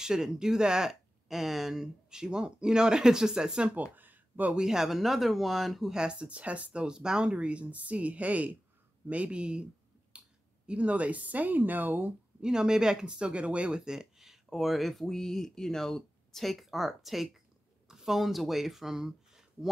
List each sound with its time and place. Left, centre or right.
0.0 s speech: centre
3.7 s a sound: right
4.6 s speech: centre
4.8 s speech: centre
5.9 s speech: right
10.1 s clicking: right
10.7 s speech: right
12.4 s speech: centre
14.1 s speech: centre